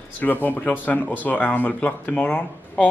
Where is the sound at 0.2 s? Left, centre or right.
Left.